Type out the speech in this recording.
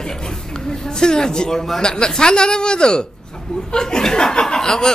Nak salah apa tu? Apa?